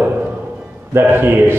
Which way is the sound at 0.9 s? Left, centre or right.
Right.